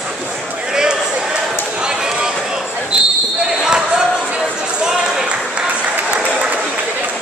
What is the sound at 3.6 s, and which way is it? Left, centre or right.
Basketball bounce, centre.